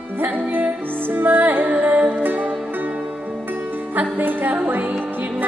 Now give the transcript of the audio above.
And you're smiling. I think I wake you.